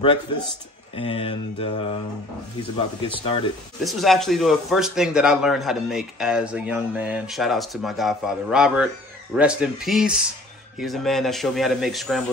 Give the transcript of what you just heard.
Breakfast, and he's about to get started. This was actually the first thing that I learned how to make as a young man. Shout outs to my godfather, Robert. Rest in peace. He was a man that showed me how to make scrambled